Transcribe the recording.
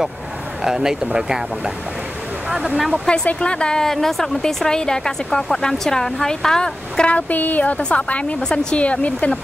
ុះនៃតម្រូវការផងដែរបាទ។ ដំណាំប្រភេទស្អីខ្លះដែលនៅស្រុកបន្ទាយស្រីដែលកសិករគាត់ដាំច្រើនហើយតើក្រៅពីត្រសក់ផ្អែមនេះបើសិនជាមានទិន្ន